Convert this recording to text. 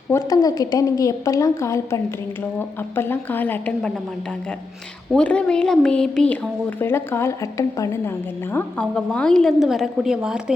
ஒருத்தங்க கிட்ட நீங்கள் எப்போல்லாம் கால் பண்ணுறீங்களோ அப்போல்லாம் கால் அட்டன் பண்ண மாட்டாங்க. ஒரு வேளை மேபி அவங்க ஒரு வேளை கால் அட்டன் பண்ணுனாங்கன்னா அவங்க வாயிலேருந்து வரக்கூடிய வார்த்தை.